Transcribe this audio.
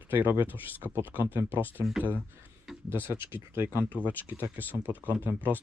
Tutaj robię to wszystko pod kątem prostym, te deseczki tutaj, kantóweczki takie są pod kątem prostym.